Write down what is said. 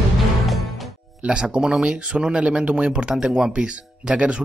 Las Akuma no Mi son un elemento muy importante en One Piece, ya que